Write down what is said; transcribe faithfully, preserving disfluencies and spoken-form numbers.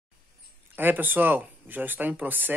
Aí, pessoal, já está em processo.